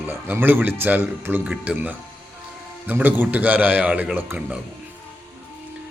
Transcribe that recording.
നമ്മൾ വിളിച്ചാൽ എപ്പോഴും കിട്ടുന്ന നമ്മുടെ കൂട്ടുകാരായ ആളുകളൊക്കെ ഉണ്ടാകും.